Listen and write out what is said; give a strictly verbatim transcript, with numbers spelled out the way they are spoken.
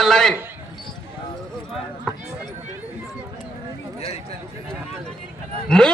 Line.